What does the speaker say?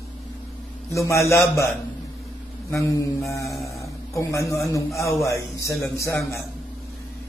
Lumalaban ng kung ano-anong away sa lansangan.